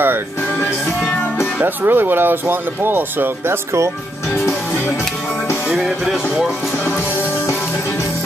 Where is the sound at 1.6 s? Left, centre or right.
Right.